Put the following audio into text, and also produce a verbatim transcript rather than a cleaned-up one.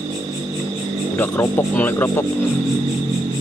Udah keropok, mulai keropok.